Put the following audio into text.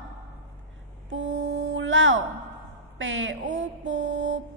Pulau. P U P.